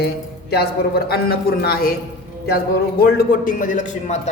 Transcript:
त्याचबरोबर अन्नपूर्णा आहे, त्याचबरोबर गोल्ड कोटिंगमध्ये लक्ष्मी माता.